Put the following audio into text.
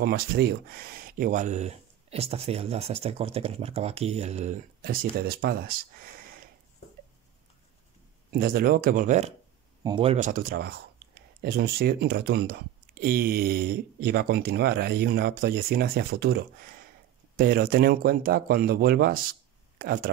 Más frío. Igual esta frialdad, este corte que nos marcaba aquí el 7 de espadas. Desde luego que volver, vuelves a tu trabajo. Es un sí rotundo y va a continuar. Hay una proyección hacia futuro. Pero ten en cuenta cuando vuelvas al trabajo.